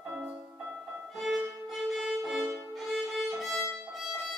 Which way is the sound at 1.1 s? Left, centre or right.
Centre.